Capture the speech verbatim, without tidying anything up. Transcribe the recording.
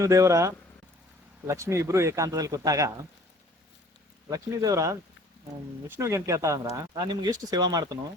ದೇವರ ಲಕ್ಷ್ಮಿ ಇಬ್ರು ಏಕಾಂತದಲ್ಲಿ ಕೂತಾಗ ಲಕ್ಷ್ಮೀ ದೇವರ ಹ್ಮ್, ವಿಷ್ಣುಗೆ ಏನ್ ಕೇಳ್ತಾಳ ಅಂದ್ರ, ನಾನು ನಿಮ್ಗೆ ಎಷ್ಟು ಸೇವಾ ಮಾಡ್ತಾನೋ.